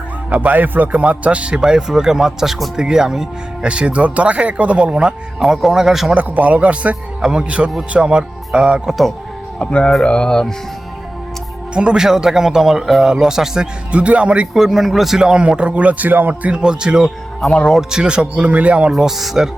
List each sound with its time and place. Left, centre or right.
0.3 s a man's voice: right; by 3.7 s centre
3.7 s a man's voice: right; by 6.1 s centre
6.1 s a man's voice: right
7.2 s a man's voice: centre
8.9 s speech: centre
9.6 s speech: centre
10.0 s music: centre
11.7 s a man's voice: centre
13.9 s a man's voice: right
14.5 s a man's voice: centre; by 16.5 s right
16.5 s a man's voice: centre
17.4 s speech: centre
17.7 s a man's voice: centre
18.9 s speech: centre